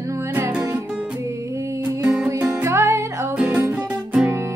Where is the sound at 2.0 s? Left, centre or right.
Centre.